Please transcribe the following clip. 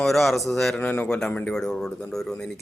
ഓരോ RSSകാരനും എന്നെ കൊല്ലാൻ വേണ്ടി വടിവാൾ എടുത്തോണ്ട് വരുമെന്ന് എനിക്ക്.